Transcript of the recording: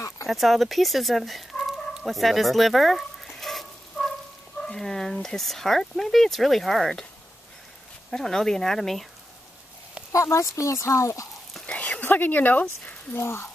That's all the pieces of, what's that, his liver? And his heart, maybe? It's really hard. I don't know the anatomy. That must be his heart. Are you plugging your nose? Yeah.